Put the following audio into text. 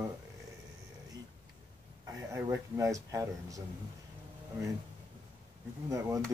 I recognize patterns, and I mean, remember that one